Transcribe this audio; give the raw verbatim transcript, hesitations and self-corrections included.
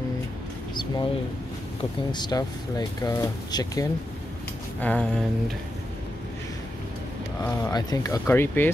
Small cooking stuff like uh, chicken and uh, I think a curry paste.